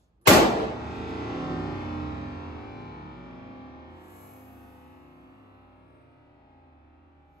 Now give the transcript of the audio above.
(no speech)